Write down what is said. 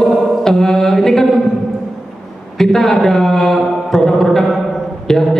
Ini kan kita ada produk-produk ya.